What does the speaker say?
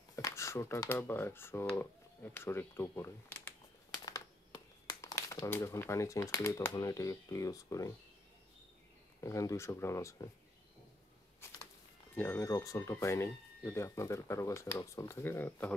100 টাকা বা 100-র একটু উপরে। আমি যখন পানি চেঞ্জ করি তখন এটাই একটু ইউজ করি। এখানে 200 গ্রাম আছে। যে আমি রক সল্টও পাইনি, যদি আপনাদের কারো কাছে রক সল্ট থাকে তাহলে।